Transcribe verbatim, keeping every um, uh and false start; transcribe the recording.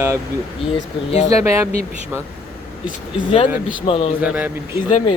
Abi. İyi espriler. İzlemeyen bin pişman. İz- İzleyen de pişman olacak. İzlemeyen bin pişman. İzlemeyin.